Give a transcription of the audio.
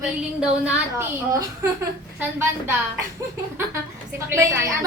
Feeling daw natin. Oo. San banda? May ano.